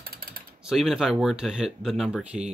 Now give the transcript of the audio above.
So even if I were to hit the number key,